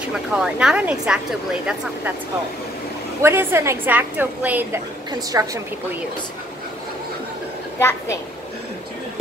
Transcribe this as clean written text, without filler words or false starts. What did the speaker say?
Call it? Not an X-Acto blade. That's not what that's called. What is an X-Acto blade that construction people use? That thing.